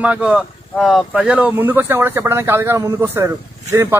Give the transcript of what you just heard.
మాకు ప్రజలు ముందుకు వచ్చినా కూడా చెప్పడానికి అధికారులు ముందుకు వస్తారు. దీని.